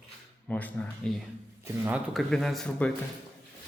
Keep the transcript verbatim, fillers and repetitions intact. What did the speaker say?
Можна і кімнату, кабінет зробити.